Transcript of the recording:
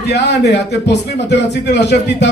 יעני, אתם פוסלים, אתם רציתם לשבת איתם.